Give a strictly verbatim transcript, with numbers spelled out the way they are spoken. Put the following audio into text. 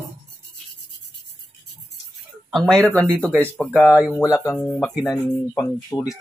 Ang mahirap lang dito guys, pagka yung wala kang makina ng pangtulis.